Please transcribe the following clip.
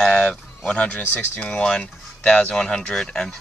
Have 161,100.